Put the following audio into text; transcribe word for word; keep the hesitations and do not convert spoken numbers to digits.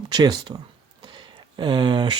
Чисто. Е,